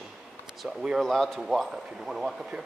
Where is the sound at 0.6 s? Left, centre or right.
Centre.